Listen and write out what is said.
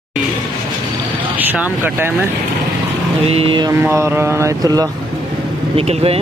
शाम का टाइम है, अभी हम और अनायतुल्लाह निकल रहे हैं।